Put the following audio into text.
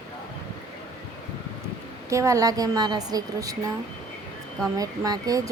કેવા લાગે મારા શ્રી કૃષ્ણ? કમેન્ટમાં કહેજો.